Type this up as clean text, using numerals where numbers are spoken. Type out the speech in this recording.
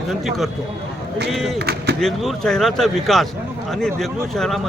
विनंती करतो की देगलूर शहराचा विकास आणि देगलूर शहरामध्ये.